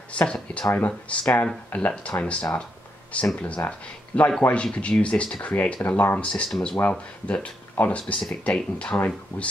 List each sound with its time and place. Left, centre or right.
0.1 s speech: centre
6.5 s speech: centre
6.8 s speech: centre